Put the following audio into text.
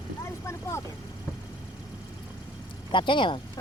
A już panu powiem. Kapcia nie mam.